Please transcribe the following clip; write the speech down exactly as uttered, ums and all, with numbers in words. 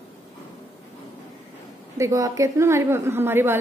देखो आप कहते हो ना हमारे हमारे बाल।